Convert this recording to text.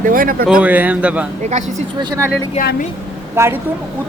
होय ना प्रथम? होय, अहमदाबाद. एक अशी सिच्युएशन आलेली की आम्ही गाडीतून.